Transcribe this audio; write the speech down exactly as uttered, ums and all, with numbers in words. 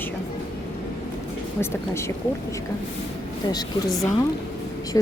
Ось така ще курточка, теж кірзам.